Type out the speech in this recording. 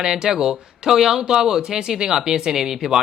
နန်ဒက်ကိုထုတ်ရောင်းသွားဖို့ချဲလ်ဆီးအသင်းကပြင်ဆင်နေပြီဖြစ်ပါ။